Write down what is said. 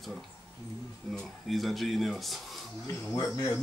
So, you know, he's a genius. Yeah, work me.